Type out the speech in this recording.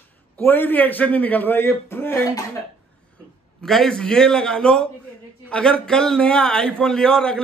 कोई रिएक्शन नहीं निकल रहा है। ये प्रैंक गाइस ये लगा लो, अगर कल नया आईफोन लिया और अगले।